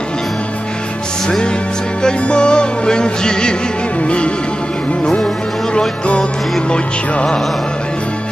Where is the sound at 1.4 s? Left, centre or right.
Left.